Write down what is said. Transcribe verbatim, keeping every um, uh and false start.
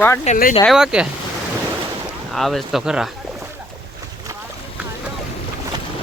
પાટને લઈને આવ્યા કે આવે તો ખરા.